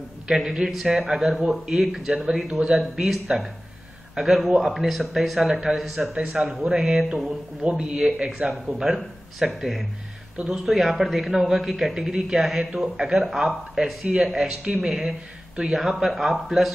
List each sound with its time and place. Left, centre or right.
0.3 s a man's voice: centre
4.2 s a man's voice: centre
6.2 s speech: centre
6.5 s a man's voice: centre
8.4 s speech: right
8.8 s a man's voice: centre
15.7 s a man's voice: centre